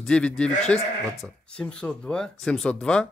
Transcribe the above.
996 WhatsApp. 702. 702.